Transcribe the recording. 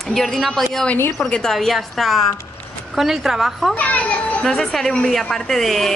Jordi no ha podido venir porque todavía está con el trabajo. No sé si haré un vídeo aparte de